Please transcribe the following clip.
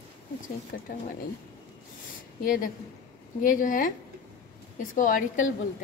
अच्छा, कटा हुआ नहीं। ये देखो, ये जो है इसको ऑरिकल बोलते।